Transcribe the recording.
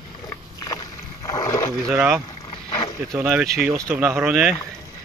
Ako to vyzerá. Je to najväčší ostrov na Hrone.